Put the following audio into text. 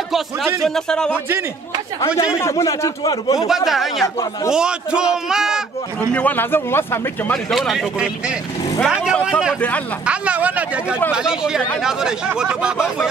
Lagos na zo Nasarawa. Ku ji ni. Ku ji ni. Muna cin tuwa rubo. Ku ɓata hanya. Wato ma. Mi wannan zan wasa miki mari da wannan dogoro. Kaga wannan. Saboda Allah. Allah, wannan daga Malaysia ne na zo da shi. Wato babanmu.